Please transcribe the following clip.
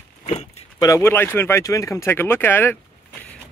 But I would like to invite you in to come take a look at it.